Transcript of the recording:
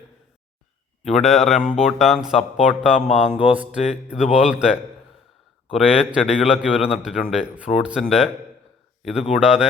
ഇവിടെ റംബൂട്ടാൻ, സപ്പോട്ട, മാങ്കോസ്റ്റ് ഇതുപോലത്തെ കുറേ ചെടികളൊക്കെ ഇവർ നട്ടിട്ടുണ്ട് ഫ്രൂട്ട്സിന്റെ. ഇത് കൂടാതെ.